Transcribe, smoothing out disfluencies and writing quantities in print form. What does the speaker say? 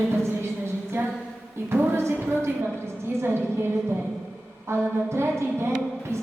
Безгрішне життя і був розіпнутий на хресті за гріхи людей. Але на третій день після